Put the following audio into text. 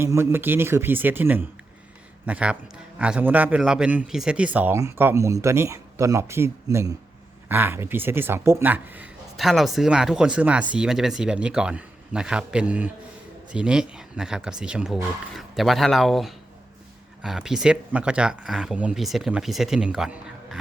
เมื่อกี้นี่คือ preset ที่1นะครับสมมุติว่าเราเป็น preset ที่ 2 ก็หมุนตัวนี้ตัว knob ที่1เป็น preset ที่ 2 ปุ๊บนะ ถ้าเราซื้อมาทุกคนซื้อมาสีมันจะเป็นสีแบบนี้ก่อนนะครับ เป็น สีนี้นะครับกับสีชมพู แต่ว่าถ้าเรา preset มันก็จะผมหมุน preset ขึ้นมา preset ที่ 1 ก่อน